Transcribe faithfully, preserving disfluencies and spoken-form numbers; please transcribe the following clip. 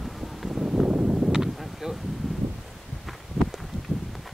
All right, kill it.